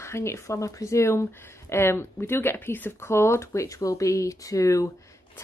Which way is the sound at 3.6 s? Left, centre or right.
Left.